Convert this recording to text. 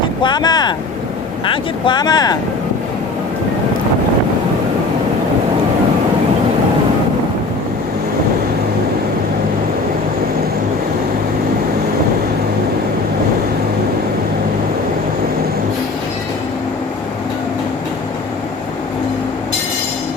ชิดขวามา หางชิดขวามา